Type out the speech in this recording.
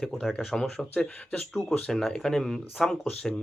কোথাও একটা সমস্যা হচ্ছে। Just two question না, এখানে সাম কোশ্চেন।